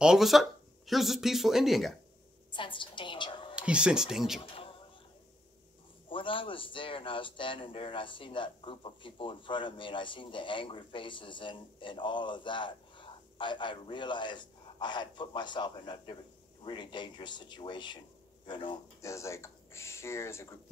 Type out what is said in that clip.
All of a sudden, here's this peaceful Indian guy. Sensed danger. He sensed danger. When I was there and I was standing there and I seen that group of people in front of me and I seen the angry faces and all of that, I realized I had put myself in a really dangerous situation. You know, it was like, here's a group.